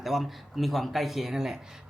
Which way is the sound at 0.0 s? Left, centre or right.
Centre.